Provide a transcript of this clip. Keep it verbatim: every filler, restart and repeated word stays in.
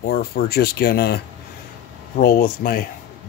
or if we're just gonna roll with my